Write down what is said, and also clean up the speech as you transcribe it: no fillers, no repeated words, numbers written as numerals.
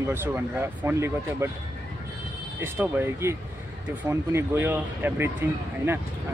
गर्छु भनेर फोन लिएको थियो, बट यस्तो भयो कि त्यो फोन पनि गयो, एभ्रिथिङ, होइन।